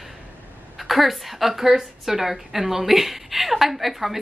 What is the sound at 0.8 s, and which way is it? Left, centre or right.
A woman's voice, centre.